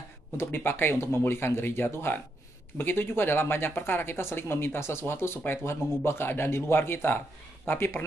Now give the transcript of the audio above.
untuk dipakai untuk memulihkan gereja Tuhan. Begitu juga dalam banyak perkara kita sering meminta sesuatu supaya Tuhan mengubah keadaan di luar kita. Tapi pernah